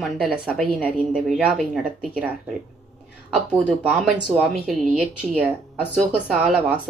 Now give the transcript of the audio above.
மண்டல சபையினர் இந்த விழாவை நடத்துகிறார்கள். அப்போது பாம்பன் சுவாமிகள் இயற்றிய அசோகசால வாச.